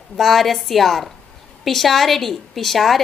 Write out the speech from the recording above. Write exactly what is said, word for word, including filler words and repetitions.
Varasyar. Pisharody Pishara.